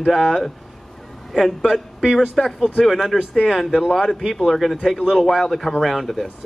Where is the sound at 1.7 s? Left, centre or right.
Centre.